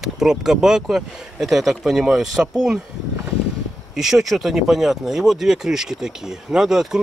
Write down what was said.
Пробка бака. Это, я так понимаю, сапун. Еще что-то непонятное. И вот две крышки такие. Надо